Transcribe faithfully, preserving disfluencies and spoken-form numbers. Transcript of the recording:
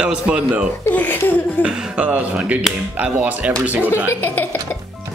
That was fun though. Oh, that was fun. Good game. I lost every single time.